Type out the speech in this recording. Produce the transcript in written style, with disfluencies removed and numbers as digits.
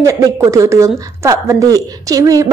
Nhận định của Thiếu tướng Phạm Văn Thị, chỉ huy.